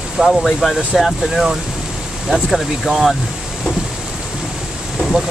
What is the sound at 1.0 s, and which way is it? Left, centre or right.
Speech, centre.